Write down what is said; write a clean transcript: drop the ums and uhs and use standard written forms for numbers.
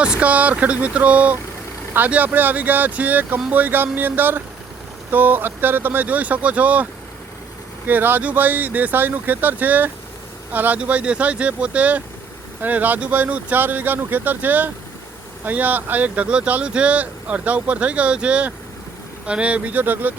નમસ્કાર ખેડૂત મિત્રો, આજે આપણે આવી ગયા છીએ કંબોઈ ગામની અંદર. તો અત્યારે તમે જોઈ શકો છો કે રાજુભાઈ દેસાઈનું ખેતર છે. આ રાજુભાઈ દેસાઈ છે પોતે અને રાજુભાઈનું 4 વીઘાનું ખેતર છે. અહીંયા આ એક ઢગલો ચાલુ છે, અડધા ઉપર થઈ ગયો છે અને બીજો ઢગલો.